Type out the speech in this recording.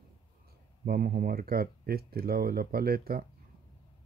Vamos a marcar este lado de la paleta.